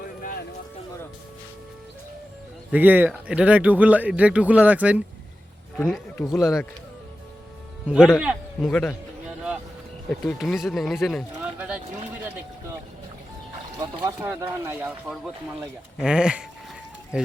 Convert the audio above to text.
দেখি এটা একটু খোলা, এটা একটু খোলা রাখছেন, একটু খোলা রাখ। মুখাটা মুখাটা একটু একটু নিচে নেই, নিচে নেই। কত কষ্ট করে দরকার নাই আর শরবত মান লাগে। হ্যাঁ।